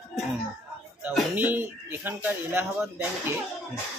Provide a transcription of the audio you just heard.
তা উনি এখানকার এলাহাবাদ ব্যাংকে।